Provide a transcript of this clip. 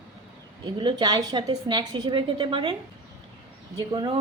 এগুলো চায়ের সাথে স্ন্যাক্স হিসেবে খেতে পারেন, যে কোনো।